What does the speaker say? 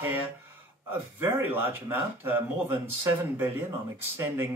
Here, a very large amount, more than 7 billion on extending